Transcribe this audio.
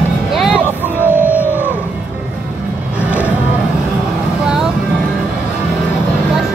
Yes. Buffalo! 12. Flush.